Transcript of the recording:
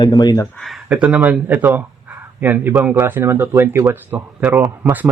Na malinaw. Ito naman, ito, yan, ibang klase naman to, 20 watts to. Pero mas